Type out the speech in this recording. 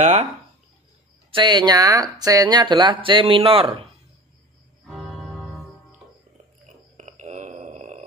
C-nya adalah C minor.